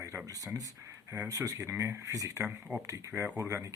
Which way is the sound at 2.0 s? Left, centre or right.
Right.